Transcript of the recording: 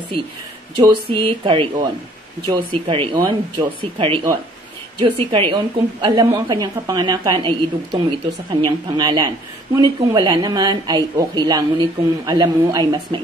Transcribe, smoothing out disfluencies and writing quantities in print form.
Si Josie Carrion. Josie Carrion, Josie Carrion. Josie Carrion, kung alam mo ang kanyang kapanganakan ay idugtong mo ito sa kanyang pangalan. Ngunit kung wala naman ay okay lang. Ngunit kung alam mo ay mas